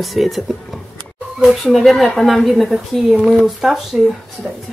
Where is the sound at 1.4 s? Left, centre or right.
Centre.